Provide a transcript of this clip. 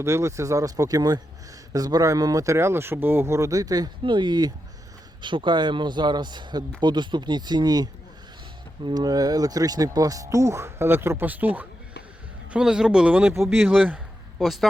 Це зараз, поки ми збираємо матеріали, щоб огородити. Ну і шукаємо зараз по доступній ціні електричний пастух, електропастух. Що вони зробили? Вони побігли ось там.